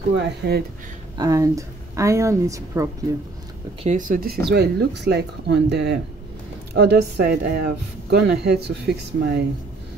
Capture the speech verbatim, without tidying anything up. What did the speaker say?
Go ahead and iron it properly. Okay, so this is what it looks like on the other side. I have gone ahead to fix my.